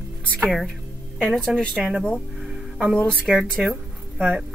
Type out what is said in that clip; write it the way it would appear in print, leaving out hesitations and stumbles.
Scared. And it's understandable. I'm a little scared too, but.